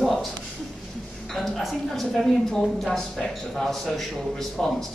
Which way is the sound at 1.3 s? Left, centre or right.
Centre.